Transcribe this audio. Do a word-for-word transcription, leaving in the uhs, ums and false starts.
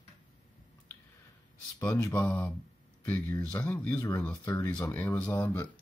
SpongeBob figures. I think these were in the thirties on Amazon, but